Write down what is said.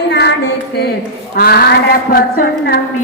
நாடுக்கு ஆட பொற்சுண்ணம்.